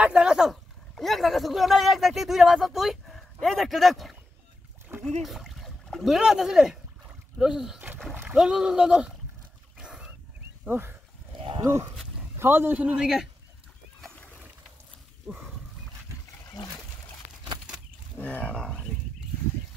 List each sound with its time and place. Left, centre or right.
0.0 s a sound: centre
3.2 s speech: centre
8.1 s splash: right
8.4 s speech: centre
9.8 s wild animals: centre
10.7 s a man's voice: right
12.4 s a man's voice: right
12.7 s speech: centre
14.1 s boat: left
18.1 s speech: left